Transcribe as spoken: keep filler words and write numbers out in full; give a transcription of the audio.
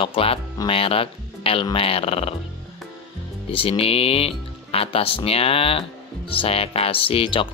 Coklat merek Elmer. Di sini atasnya saya kasih coklat.